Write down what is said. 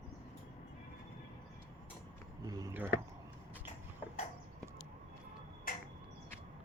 જોઈ.